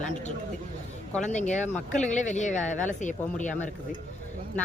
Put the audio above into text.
விளாண்டுட்டு இருக்குது. குழந்தைங்க மக்களுங்களே வெளியே வேலை செய்ய போக முடியாமல் இருக்குது.